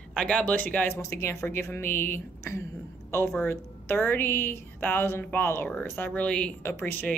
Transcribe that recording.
I God bless you guys once again for giving me over 30,000 followers. I really appreciate.